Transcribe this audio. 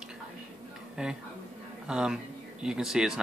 Okay. You can see it's not.